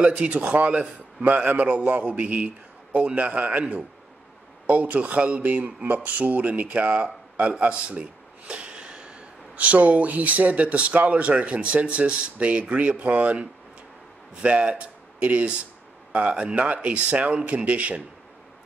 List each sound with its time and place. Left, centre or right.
0.0 s a man's voice: right
4.6 s speech: right